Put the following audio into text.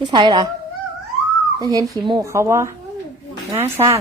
อยู่ไสล่ะ จะเห็นขี้มูกเขาบ่ งาช้าง